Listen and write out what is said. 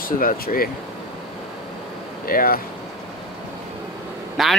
To that tree. Yeah. Now.